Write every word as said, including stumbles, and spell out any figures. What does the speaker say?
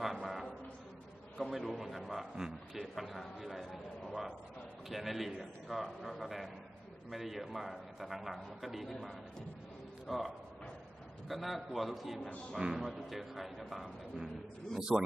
ผ่านมา ก็ไม่รู้เหมือนกันว่า อืม โอเคปัญหาคืออะไรอะไรเงี้ยเพราะว่าโอเคในลีกอะก็ก็คะแนนไม่ได้เยอะมากแต่หลังๆมันก็ดีขึ้นมาอะไรเงี้ยก็ก็น่ากลัวทุกทีมนะผมว่าไม่ว่าจะเจอใครก็ตามอะไรเงี้ย อืมในส่วน